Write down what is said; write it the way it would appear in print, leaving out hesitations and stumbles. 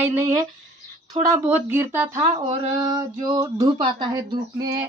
नहीं है, थोड़ा बहुत गिरता था और जो धूप आता है, धूप में।